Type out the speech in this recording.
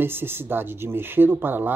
Necessidade de mexer no paralaxe.